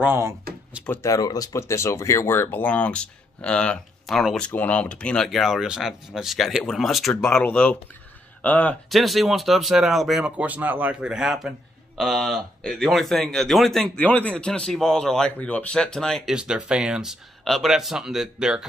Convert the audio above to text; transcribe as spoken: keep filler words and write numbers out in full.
Wrong. Let's put that over. Let's put this over here where it belongs. Uh, I don't know what's going on with the peanut gallery. I just got hit with a mustard bottle though. Uh, Tennessee wants to upset Alabama. Of course, not likely to happen. Uh, the only thing, the only thing, the only thing the Tennessee Vols are likely to upset tonight is their fans. Uh, but that's something that they're